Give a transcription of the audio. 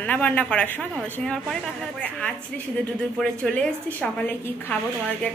রান্না বান্না করার সময় তোমাদের সঙ্গে আবার পরে কথা হচ্ছে। আজ সিঁদুর টিঁদুর পরে চলে এসেছি। সকালে কি খাবো তোমাদেরকে।